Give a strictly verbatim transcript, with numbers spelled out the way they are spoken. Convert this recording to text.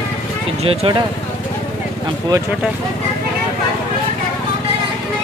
ସେ ଝିଅ ଛୁଆଟା, ଆମ ପୁଅ ଛୁଆଟା।